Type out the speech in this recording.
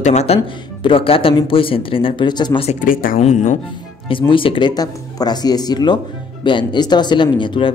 Te matan, pero acá también puedes entrenar, pero esta es más secreta aún, ¿no? Es muy secreta, por así decirlo. Vean, esta va a ser la miniatura.